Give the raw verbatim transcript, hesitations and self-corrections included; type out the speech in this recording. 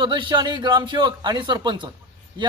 सदस्य आणि ग्रामसेवक आणि सरपंच.